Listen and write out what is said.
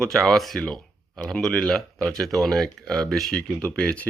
চাওয়া ছিল, আলহামদুলিল্লাহ তার চাইতে অনেক বেশি কিন্তু পেয়েছি।